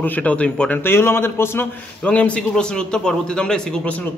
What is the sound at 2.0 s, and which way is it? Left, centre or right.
A man's voice, left.